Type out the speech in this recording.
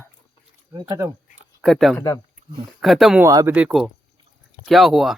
खत्म. खत्म. खत्म. खत्म हुआ. अब देखो क्या हुआ.